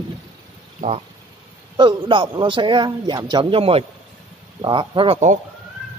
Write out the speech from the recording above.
Đó, tự động nó sẽ giảm chấn cho mình. Đó, rất là tốt.